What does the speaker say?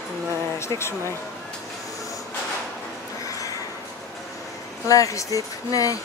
Nee, is niks voor mij. Laagjesdip, nee.